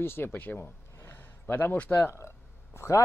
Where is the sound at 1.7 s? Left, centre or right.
Left.